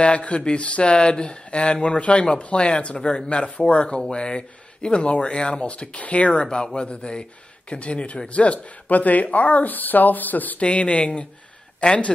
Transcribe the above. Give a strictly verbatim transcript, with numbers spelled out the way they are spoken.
That could be said, and when we're talking about plants in a very metaphorical way, even lower animals, to care about whether they continue to exist, but they are self-sustaining entities.